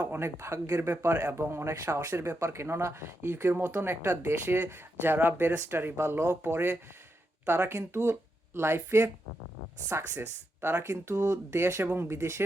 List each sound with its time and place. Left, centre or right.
0.0 s a sound: right
0.3 s speech: right
1.7 s speech: right
2.0 s speech: right
4.4 s speech: right